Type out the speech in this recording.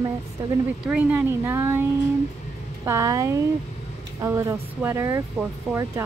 They're going to be $3.99. 5. A little sweater for $4.